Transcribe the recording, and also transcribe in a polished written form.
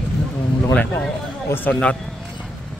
ตรงโรงแรมโอโซนอต